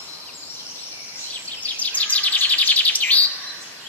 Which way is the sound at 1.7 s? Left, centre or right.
Centre.